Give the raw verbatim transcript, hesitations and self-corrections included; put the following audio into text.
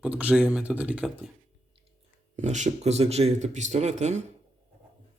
Podgrzejemy to delikatnie. Na szybko zagrzeję to pistoletem.